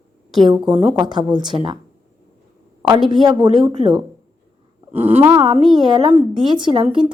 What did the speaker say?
কেউ কোনো কথা বলছে না। অলিভিয়া বলে উঠল, মা, আমি অ্যালার্ম দিয়েছিলাম, কিন্তু।